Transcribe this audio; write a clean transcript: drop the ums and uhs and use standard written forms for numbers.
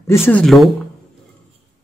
This is low.